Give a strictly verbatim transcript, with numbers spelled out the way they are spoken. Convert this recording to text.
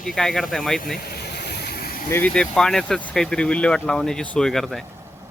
की काय करताय माहीत नाही. मे बी ते पाण्याचंच काहीतरी विल्हेवाट लावण्याची सोय करताय.